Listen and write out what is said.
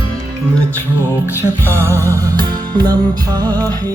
เมื่อโชคชะตานำพาให้